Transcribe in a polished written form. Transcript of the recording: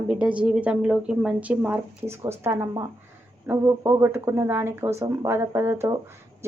బిడ్డ జీవితంలోకి మంచి మార్పు తీసుకొస్తానమ్మా. నువ్వు పోగొట్టుకున్న దానికోసం బాధపడతో.